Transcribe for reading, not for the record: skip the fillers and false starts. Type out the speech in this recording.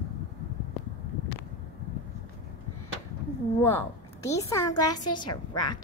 Whoa, these sunglasses are rocking.